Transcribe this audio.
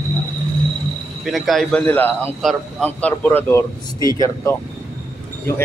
Pinagkaiba nila, ang karburador, sticker to. Yung